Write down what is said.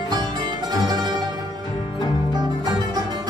(no speech)